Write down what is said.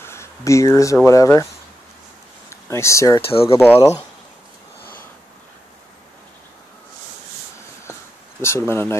Beers or whatever. Nice Saratoga bottle. This would have been a nice